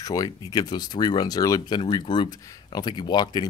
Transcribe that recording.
Detroit. He gives those 3 runs early, but then regrouped. I don't think he walked any.